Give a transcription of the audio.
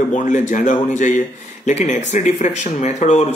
Bond length ज्यादा होनी चाहिए। लेकिन x ray diffraction method और